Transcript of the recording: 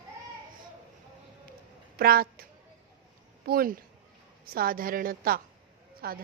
प्राप्त पुनः साधारणता।